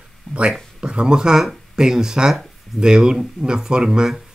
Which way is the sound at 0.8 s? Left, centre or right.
Right.